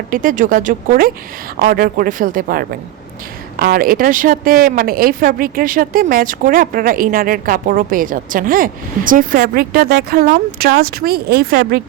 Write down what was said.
নাম্বারটিতে যোগাযোগ করে অর্ডার করে ফেলতে পারবেন। আর এটার সাথে মানে এই ফ্যাব্রিকের সাথে ম্যাচ করে আপনারা ইনারের কাপড়ও পেয়ে যাচ্ছেন। হ্যাঁ, যে ফ্যাব্রিকটা দেখালাম, ট্রাস্ট মি, এই ফ্যাব্রিক।